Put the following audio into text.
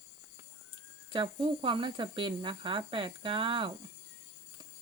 จับคู่ความน่าจะเป็นนะคะ89